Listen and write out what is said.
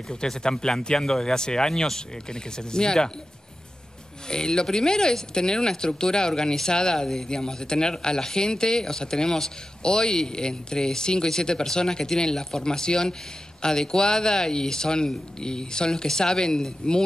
Que ustedes están planteando desde hace años que se necesita? Mira, lo primero es tener una estructura organizada, digamos, de tener a la gente. O sea, tenemos hoy entre 5 y 7 personas que tienen la formación adecuada y son los que saben mucho.